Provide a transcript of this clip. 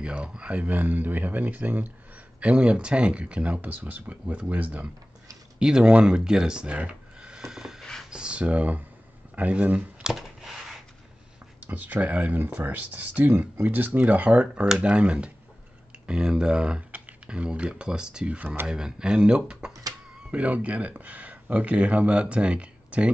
Go. Ivan, do we have anything? And we have Tank who can help us with wisdom. Either one would get us there. So, Ivan, let's try Ivan first. Student, we just need a heart or a diamond. And we'll get +2 from Ivan. And nope, we don't get it. Okay, how about Tank? Tank.